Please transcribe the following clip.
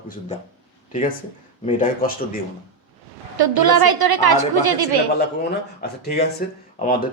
কিছু দাও, ঠিক আছে? মেয়েটাকে কষ্ট দিও না। তোর দুলাভাই তোরে কাজ খুঁজে দিবে। পাল্লা করবো না। আচ্ছা ঠিক আছে, আমাদের।